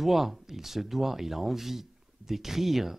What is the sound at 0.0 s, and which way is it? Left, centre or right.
Speech, centre.